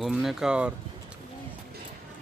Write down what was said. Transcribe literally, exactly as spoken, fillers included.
घूमने का और।